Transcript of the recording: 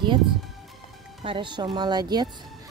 Хорошо, молодец.